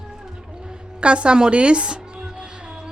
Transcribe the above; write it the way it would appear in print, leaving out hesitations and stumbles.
কাঁচামরিচ।